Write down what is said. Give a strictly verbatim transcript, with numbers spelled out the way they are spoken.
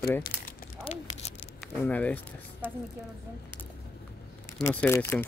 Una de estas. Casi me quiebro el diente. No se desenfocó.